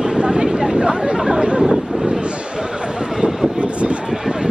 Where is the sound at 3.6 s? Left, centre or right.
Right.